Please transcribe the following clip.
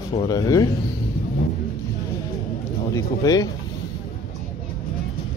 Vor der Höhe. Audi Coupé.